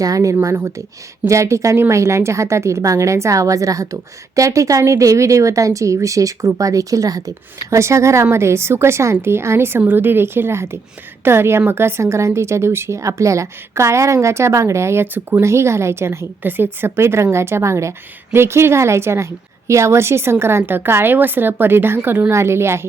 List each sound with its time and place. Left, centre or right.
0.0 s speech: right